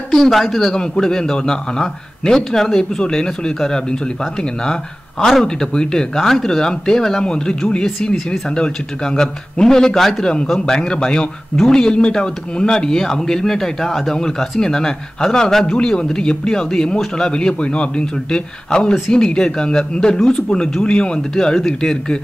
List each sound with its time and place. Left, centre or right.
0.1 s speech: centre
5.4 s a man's voice: centre
10.2 s a man's voice: left